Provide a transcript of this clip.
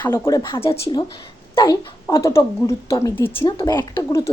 ভালো করে ভাজা ছিল, তাই অতটা গুরুত্ব আমি দিচ্ছি না। তবে একটা গুরুত্ব।